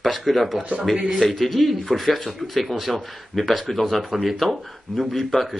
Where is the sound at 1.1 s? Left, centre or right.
Centre.